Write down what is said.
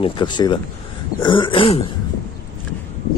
Как всегда.